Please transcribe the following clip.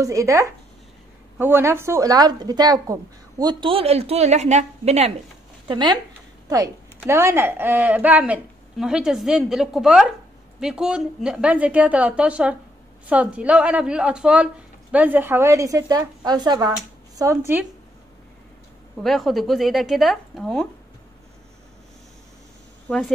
الجزء ده هو نفسه العرض بتاع الكم، والطول الطول اللي إحنا بنعمله. تمام. طيب لو أنا بعمل محيط الزند للكبار بيكون بنزل كده 13 سنتي، لو أنا للأطفال بنزل حوالي 6 أو 7 سنتي، وباخد الجزء ده كده اهو.